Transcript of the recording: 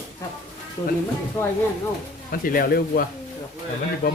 ครับ ตัวนี้มันสิซอยแห้งเอ้า มันสิแล้วเร็วกว่าแต่มันสิบ่